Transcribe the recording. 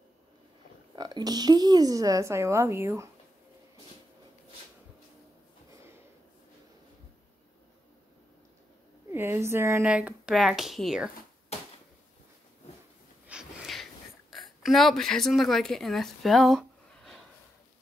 Jesus, I love you. Is there an egg back here? Nope, it doesn't look like it, and that's Belle.